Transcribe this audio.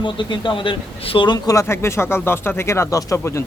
মধ্যে কিন্তু আমাদের শোরুম খোলা থাকবে সকাল 10টা থেকে রাত 10টা পর্যন্ত।